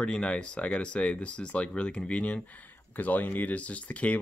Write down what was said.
Pretty nice, I gotta say. This is like really convenient because all you need is just the cable.